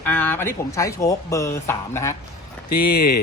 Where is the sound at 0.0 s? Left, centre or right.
Centre.